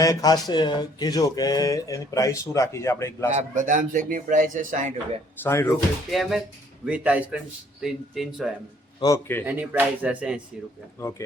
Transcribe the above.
ખાસ કહેજો કે એની પ્રાઇસ શું રાખી છે આપણે એક ગ્લાસ? આ બદામ શેકની પ્રાઇસ છે 60 રૂપિયા. 60 રૂપિયા. 250 ml with ice cream 300 ml. Any price હશે 80 રૂપિયા. ઓકે.